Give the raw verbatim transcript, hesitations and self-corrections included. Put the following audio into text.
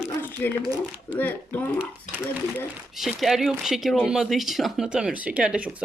Jelibon ve donat ve bir de Şeker yok. Şeker olmadığı için anlatamıyoruz. Şeker de çok.